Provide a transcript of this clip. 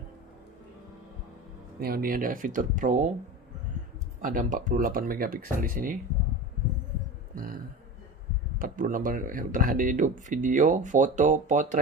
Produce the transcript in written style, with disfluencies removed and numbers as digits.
Ini ada fitur Pro, ada 48 megapiksel di sini. Nah, 46 Ultra HD hidup, video, foto, potret.